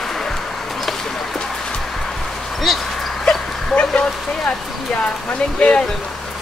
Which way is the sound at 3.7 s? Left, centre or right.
Left.